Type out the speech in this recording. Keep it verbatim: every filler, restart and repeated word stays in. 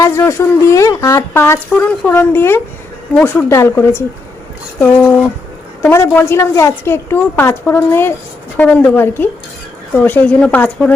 পেঁয়াজ রসুন দিয়ে আর পাঁচ ফোড়ন ফোড়ন দিয়ে মসুর ডাল করেছি। তো তোমাদের বলছিলাম যে আজকে একটু পাঁচ ফোড়নে ফোড়ন দেবো আর কি, তো সেই জন্য পাঁচ ফোড়ন।